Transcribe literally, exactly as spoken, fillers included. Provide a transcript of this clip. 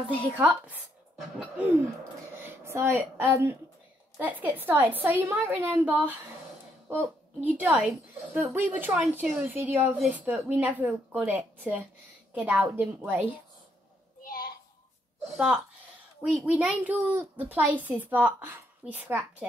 The hiccups. So, um, let's get started. So you might remember, well, you don't, but we were trying to do a video of this, but we never got it to get out, didn't we? Yeah. But we, we named all the places, but we scrapped it.